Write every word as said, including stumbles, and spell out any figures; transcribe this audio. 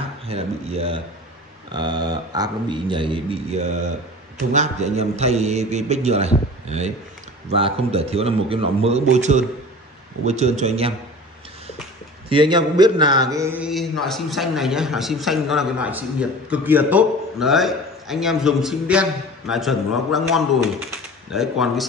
Hay là bị uh, uh, áp nó bị nhảy, bị uh, thông áp thì anh em thay cái bích nhựa này. Đấy. Và không thể thiếu là một cái lọ mỡ bôi trơn, bôi trơn cho anh em. Thì anh em cũng biết là cái loại sim xanh này nhé, loại sim xanh nó là cái loại chịu nhiệt cực kỳ là tốt. Đấy, anh em dùng sim đen là chuẩn của nó cũng đã ngon rồi. Đấy, còn cái